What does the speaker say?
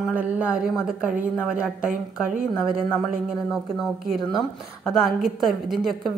ഞങ്ങളെല്ലാവരും അത് കഴിയുന്നവരെ, ആ ടൈം കഴിയുന്നവരെ നമ്മളിങ്ങനെ നോക്കി നോക്കിയിരുന്നു. അത് അങ്കിത്ത് ഇതിന്റെയൊക്കെ.